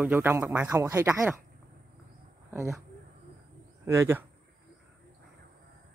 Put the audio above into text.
Vô trong các bạn không có thấy trái đâu. Ghê chưa?